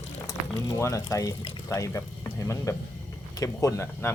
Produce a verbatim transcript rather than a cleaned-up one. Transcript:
นัวๆน่ะใส่ใส่แบบให้มันแบบเข้มข้นน่ะน้ำ